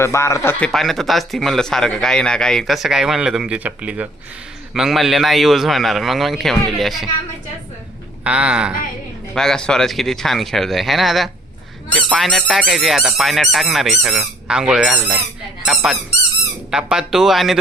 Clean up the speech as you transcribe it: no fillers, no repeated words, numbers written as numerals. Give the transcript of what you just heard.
12 तास ते पाण्यातच असती म्हणलं सारखं, काही ना काही. कसं काय म्हणलं तुमची चपलीचं? मग म्हणले नाही यूज होणार, मग मग ठेवून दिली अशी. हा बघा, स्वराज किती छान खेळतोय, है ना? आता ते पाण्यात टाकायचे, आता पाण्यात टाकणार आहे सगळं, आंघोळ घालणार. टप्पात टप्पात तू आणि.